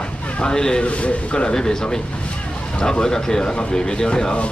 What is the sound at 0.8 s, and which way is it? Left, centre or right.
Speech, left.